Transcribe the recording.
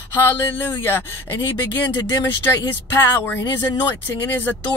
Hallelujah. And he began to demonstrate his power and his anointing and his authority.